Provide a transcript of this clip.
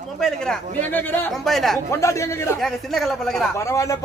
மும்பையில இருக்கிறேன். நீ எங்க இருக்கிற? மும்பையில. உன் பொண்டாட்டி எங்க இருக்கிறா? எங்க சின்ன கல்ல பழகிறா. பரவாயில்ல.